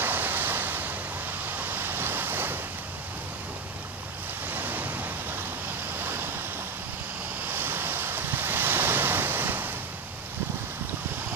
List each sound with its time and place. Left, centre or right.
0.0 s waves: right
4.5 s waves: right
7.4 s waves: right